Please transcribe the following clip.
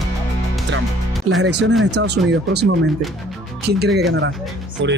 Trump. Las elecciones en Estados Unidos próximamente, ¿quién cree que ganará? Por